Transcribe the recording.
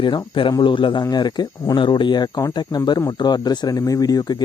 இடம் பெரம்பலூரில் தாங்க இருக்குது. ஓனருடைய கான்டாக்ட் நம்பர் மற்றும் அட்ரஸ் ரெண்டுமே வீடியோக்கு.